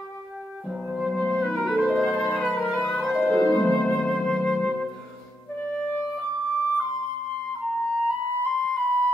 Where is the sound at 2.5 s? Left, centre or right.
Left.